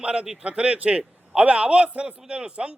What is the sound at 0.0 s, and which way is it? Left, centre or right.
A man's voice, centre.